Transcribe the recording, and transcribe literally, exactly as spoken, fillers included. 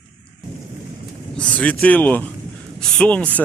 Світило сонце.